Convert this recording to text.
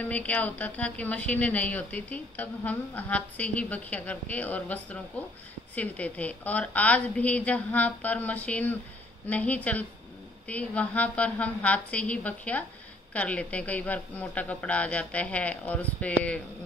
में क्या होता था कि मशीनें नहीं होती थी, तब हम हाथ से ही बखिया करके और वस्त्रों को सिलते थे। और आज भी जहाँ पर मशीन नहीं चलती वहाँ पर हम हाथ से ही बखिया कर लेते हैं। कई बार मोटा कपड़ा आ जाता है और उस पर।